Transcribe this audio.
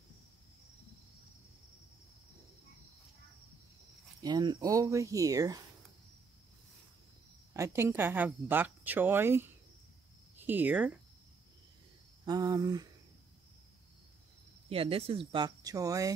And over here, I think I have bok choy here. Yeah, this is bok choy.